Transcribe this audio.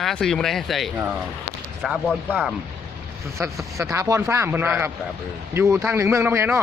หาซื้ออยู่หม้องใดใส่ สาพรฟาร์ม สถาพรฟาร์มเพิ่นว่าครับ ครับเออ อยู่ทางหนึ่งเมืองเนาะพ่อใหญ่เนาะ